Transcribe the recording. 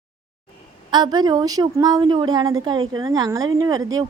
അപ്പോൾ രോഷി ഉപ്മാവിന്റെ കൂടെയാണ് അത് കഴിക്കുന്നത്. ഞങ്ങൾ പിന്നെ വെറുതെ.